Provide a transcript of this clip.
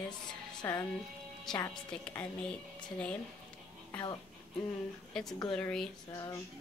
Some chapstick I made today. I hope it's glittery, so.